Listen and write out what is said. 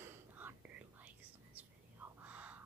100 likes in this video.